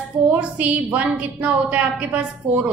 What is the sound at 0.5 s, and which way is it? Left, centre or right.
A woman's voice, right.